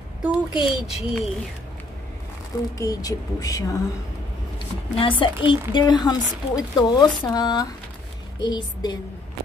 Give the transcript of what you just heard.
2 kg. 2 kg po siya. Nasa 8 dirhams po ito sa Ace din.